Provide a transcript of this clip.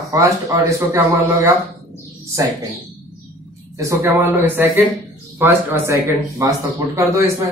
First और इसको क्या मान लोगे आप, सेकंड, इसको क्या मान लोगे, सेकंड, फर्स्ट और सेकंड, वास्तव पुट कर दो इसमें।